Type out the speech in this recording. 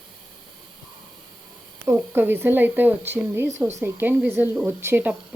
ఒక్క విజిల్ అయితే వచ్చింది. So second whistle వచ్చేటప్పుడు.